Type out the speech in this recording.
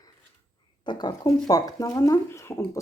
Така компактна вона.